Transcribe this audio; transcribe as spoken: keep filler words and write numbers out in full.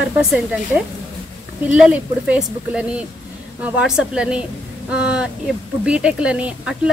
Purpose ఏంటంటే పిల్లలు ఇప్పుడు ఫేస్బుక్లని, వాట్సాప్లని, ఇప్పుడు బీటెక్లని అట్లా.